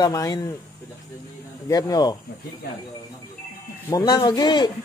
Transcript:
Main game yo. Menang lagi.